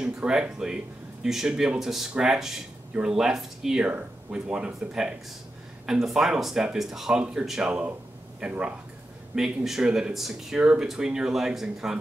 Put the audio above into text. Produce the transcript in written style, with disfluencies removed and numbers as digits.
Correctly, you should be able to scratch your left ear with one of the pegs. And the final step is to hug your cello and rock, making sure that it's secure between your legs and